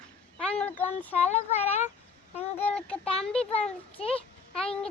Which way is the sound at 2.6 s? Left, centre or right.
Centre.